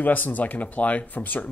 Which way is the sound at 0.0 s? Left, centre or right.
Left.